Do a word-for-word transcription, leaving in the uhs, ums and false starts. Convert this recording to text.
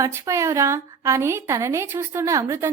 మర్చిపోయావురా అని తననే చూస్తున్న అమృతం.